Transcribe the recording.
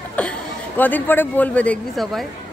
কদিন পরে বলবে দেখবি সবাই।